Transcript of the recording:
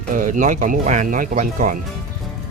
น้อยกว่าเมื่อวานน้อยกว่าวันก่อน